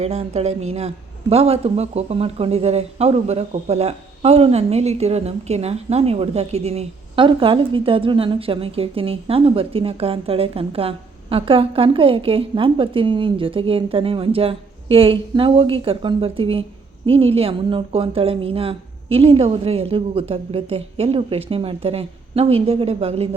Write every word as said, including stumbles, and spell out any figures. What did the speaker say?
ಬೇಡ ಅಂತಾಳೆ ಮೀನಾ. ಭಾವ ತುಂಬ ಕೋಪ ಮಾಡ್ಕೊಂಡಿದ್ದಾರೆ, ಅವರು ಬರೋಕ್ಕೊಪ್ಪಲ್ಲ. ಅವರು ನನ್ನ ಮೇಲಿಟ್ಟಿರೋ ನಂಬಿಕೆನ ನಾನೇ ಒಡೆದಾಕಿದ್ದೀನಿ. ಅವ್ರ ಕಾಲಿಗೆ ಬಿದ್ದಾದರೂ ನಾನು ಕ್ಷಮೆ ಕೇಳ್ತೀನಿ, ನಾನು ಬರ್ತೀನಕ್ಕ ಅಂತಾಳೆ ಕನಕ. ಅಕ್ಕ ಕನಕ ಯಾಕೆ, ನಾನು ಬರ್ತೀನಿ ನಿನ್ನ ಜೊತೆಗೆ ಅಂತಾನೆ ಮಂಜ. ಏಯ್ ನಾವು ಹೋಗಿ ಕರ್ಕೊಂಡು ಬರ್ತೀವಿ, ನೀನು ಇಲ್ಲಿ ಅಮ್ಮನ ನೋಡ್ಕೊ ಅಂತಾಳೆ ಮೀನಾ. ಇಲ್ಲಿಂದ ಹೋದರೆ ಎಲ್ರಿಗೂ ಗೊತ್ತಾಗ್ಬಿಡುತ್ತೆ, ಎಲ್ಲರೂ ಪ್ರಶ್ನೆ ಮಾಡ್ತಾರೆ, ನಾವು ಹಿಂದೆಗಡೆ ಬಾಗಿಲಿಂದ.